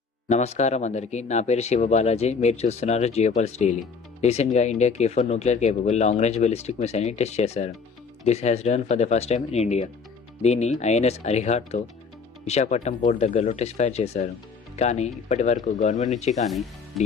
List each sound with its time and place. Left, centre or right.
0.3 s speech: left
16.3 s speech: centre